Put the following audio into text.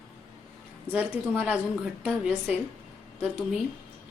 जर ती तुम्हाला अजून घट्ट हवी असेल तर तुम्ही